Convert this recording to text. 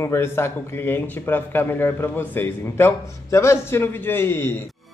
Conversar com o cliente para ficar melhor para vocês. Então, já vai assistindo o vídeo aí.